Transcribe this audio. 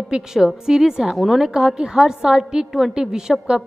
Picture series है। उन्होंने कहा कि हर साल T20 विश्व कप।